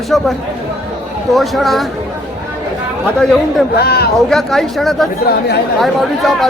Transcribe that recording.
पण तो क्षण आता येऊन टेंपला. अवघ्या काही क्षणातच पायमाऊलीचा.